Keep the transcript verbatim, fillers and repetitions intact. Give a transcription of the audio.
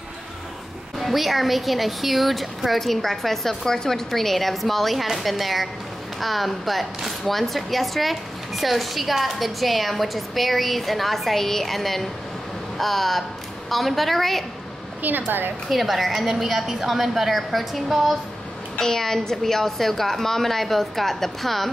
We are making a huge protein breakfast. So of course we went to Three Natives. Molly hadn't been there, um, but just once yesterday. So she got the jam, which is berries and acai, and then uh, almond butter, right? Peanut butter. Peanut butter. And then we got these almond butter protein balls. And we also got, Mom and I both got the pump.